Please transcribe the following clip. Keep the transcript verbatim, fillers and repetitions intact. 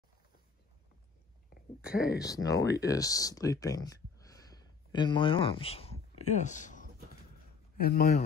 Okay, Snowy is sleeping in my arms. Yes, in my arms.